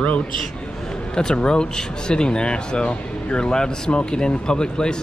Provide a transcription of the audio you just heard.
Roach. That's a roach sitting there, so you're allowed to smoke it in public places.